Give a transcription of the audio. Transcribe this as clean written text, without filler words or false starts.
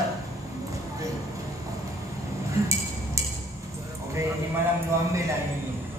Oke, ini malam lu ambil lah ini.